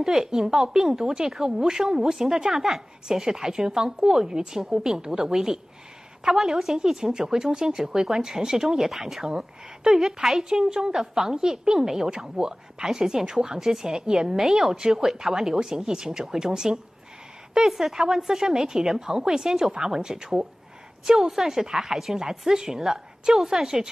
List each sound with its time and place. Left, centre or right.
0.0 s speech: centre